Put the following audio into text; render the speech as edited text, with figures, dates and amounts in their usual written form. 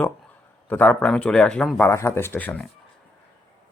তো তারপর আমি চলে আসলাম বারাসাত স্টেশনে।